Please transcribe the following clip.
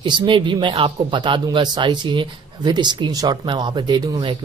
इसमें भी मैं आपको बता दूंगा सारी चीजें विद स्क्रीनशॉट मैं वहां पे दे दूंगा। मैं एक